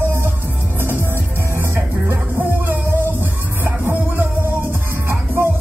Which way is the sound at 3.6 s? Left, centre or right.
Right.